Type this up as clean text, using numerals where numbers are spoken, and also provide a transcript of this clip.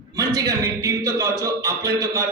మంచిగా మీ టీంతో కావచ్చు, అప్లైన్తో కావచ్చు.